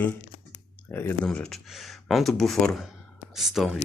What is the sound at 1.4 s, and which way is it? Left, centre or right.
Speech, centre.